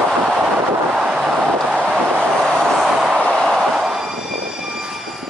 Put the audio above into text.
(no speech)